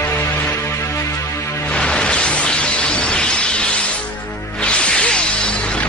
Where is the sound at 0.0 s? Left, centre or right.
Left.